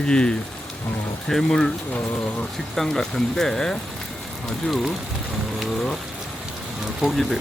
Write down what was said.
여기 해물 식당 같은데 아주 고기들이.